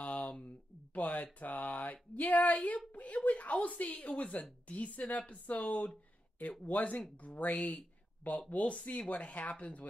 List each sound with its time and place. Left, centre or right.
0.0 s a sound: left
0.9 s a woman's voice: left
7.5 s speech: left